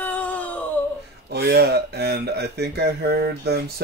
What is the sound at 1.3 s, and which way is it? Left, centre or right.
Speech, right.